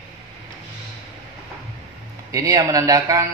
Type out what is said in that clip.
Ini yang menandakan